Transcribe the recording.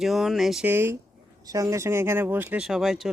জন এসেই সঙ্গে সঙ্গে এখানে বসলে সবাই চলে।